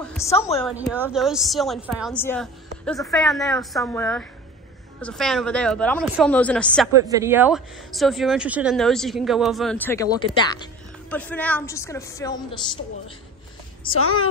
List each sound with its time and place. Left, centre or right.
0.0 s a sound: centre
0.7 s speech: centre
7.1 s speech: centre
13.9 s a woman's voice: left